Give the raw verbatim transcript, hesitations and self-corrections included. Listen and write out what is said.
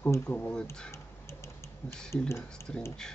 Сколько будет усилия Стрэндж.